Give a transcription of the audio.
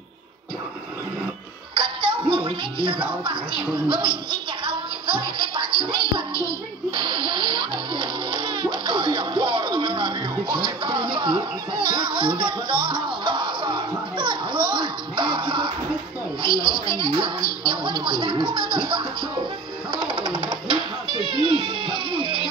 Capitão, cumprimente seu novo parceiro. Vamos desenterrar o tesouro e repartir meio a meio. Caia fora do meu navio! Você dá azar! Não, eu dou sorte. Dá azar! Dou sorte. Dá azar! Fique esperando aqui. Eu vou lhe mostrar como eu dou sorte.